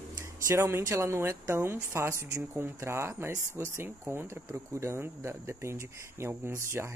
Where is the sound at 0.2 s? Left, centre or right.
Right.